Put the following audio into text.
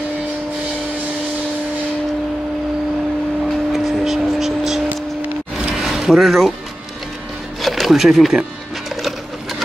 كيفاش ونرجعوا كل شيء في مكان.